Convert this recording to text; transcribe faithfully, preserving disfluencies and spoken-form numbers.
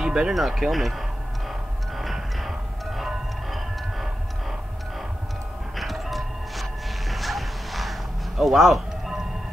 You better not kill me. Oh, wow.